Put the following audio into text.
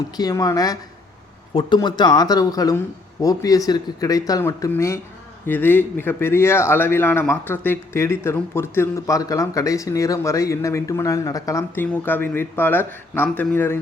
முக்கியமான ஒட்டுமொத்த ஆதரவுகளும் ஓபிஎஸ்ஸிற்கு கிடைத்தால் மட்டுமே இது மிகப்பெரிய அளவிலான மாற்றத்தை தேடித்தரும். பொறுத்திருந்து பார்க்கலாம். கடைசி நேரம் வரை என்ன வேண்டுமானாலும் நடக்கலாம். திமுகவின் வேட்பாளர் நாம் தமிழரின்.